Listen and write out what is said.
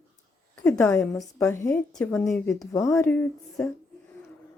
Кидаємо спагетті, вони відварюються.